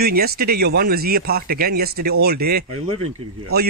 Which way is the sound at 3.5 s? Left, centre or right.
Right.